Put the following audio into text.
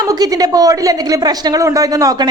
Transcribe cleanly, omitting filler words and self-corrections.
നമുക്ക് ഇതിന്റെ ബോർഡിൽ എന്തെങ്കിലും പ്രശ്നങ്ങളുണ്ടോ എന്ന് നോക്കണേ.